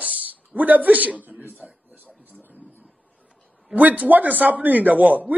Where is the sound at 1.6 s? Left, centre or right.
Right.